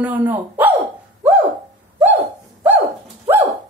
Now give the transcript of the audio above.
No, no. Woo! Woo! Woo! Woo! Woo!